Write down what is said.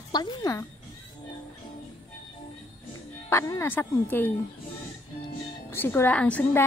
Bánh nè. Bánh là sắp làm chi. Sakura ăn xứng đáng.